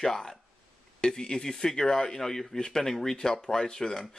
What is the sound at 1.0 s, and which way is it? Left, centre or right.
Speech, left.